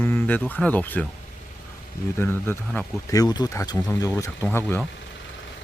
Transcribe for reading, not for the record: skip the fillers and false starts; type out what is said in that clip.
데도 하나도 없어요. 누유되는 데도 하나 없고 대우도 다 정상적으로 작동하고요.